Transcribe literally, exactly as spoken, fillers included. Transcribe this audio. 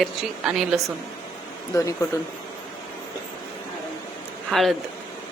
मिरची आणि लसूण दोन्ही कुटून, हळद.